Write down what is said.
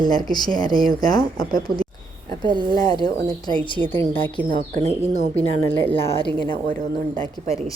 എല്ലാവർക്കും ഷെയർ ചെയ്യുക. അപ്പോൾ എല്ലാവരും ഒന്ന് ട്രൈ ചെയ്ത് ഉണ്ടാക്കി നോക്കണം. ഈ നോമ്പിനാണല്ലോ എല്ലാവരും ഇങ്ങനെ ഓരോന്നും ഉണ്ടാക്കി.